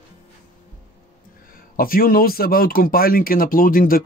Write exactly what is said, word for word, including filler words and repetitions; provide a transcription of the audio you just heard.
A few notes about compiling and uploading the